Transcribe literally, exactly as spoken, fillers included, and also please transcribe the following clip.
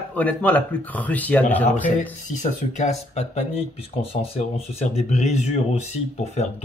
Honnêtement, la plus cruciale Voilà. de cette recette. Après, Si ça se casse, pas de panique, puisqu'on s'en sert, on se sert des brisures aussi pour faire.